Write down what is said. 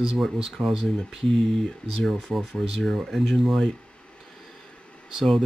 This is what was causing the P0440 engine light. So